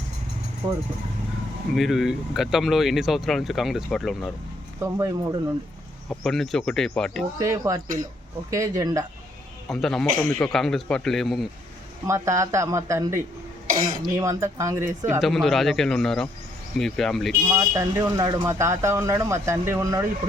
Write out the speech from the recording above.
కోరుకుంటున్నాను. మీరు గతంలో ఎన్ని సంవత్సరాల నుంచి కాంగ్రెస్ పార్టీలో ఉన్నారు? 93 నుండి. అప్పటి నుంచి ఒకటే పార్టీ? ఒకే పార్టీలో, ఒకే జెండా. అంత నమ్మకం మీకు కాంగ్రెస్ పార్టీలో ఏమో? మా తాత, మా తండ్రి, మేమంతా కాంగ్రెస్. ఇంతకుముందు రాజకీయాల్లో ఉన్నారా మీ ఫ్యామిలీ? మా తండ్రి ఉన్నాడు, మా తాత ఉన్నాడు, మా తండ్రి ఉన్నాడు. ఇప్పుడు.